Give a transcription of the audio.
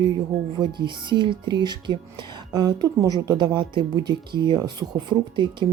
Його в воді, сіль трішки. Тут можу додавати будь-які сухофрукти, які